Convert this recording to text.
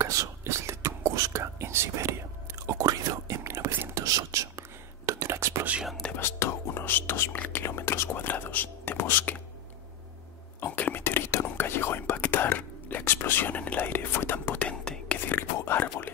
Caso es el de Tunguska en Siberia, ocurrido en 1908, donde una explosión devastó unos 2.000 kilómetros cuadrados de bosque. Aunque el meteorito nunca llegó a impactar, la explosión en el aire fue tan potente que derribó árboles.